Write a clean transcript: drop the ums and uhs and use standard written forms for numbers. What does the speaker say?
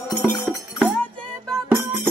(no speech)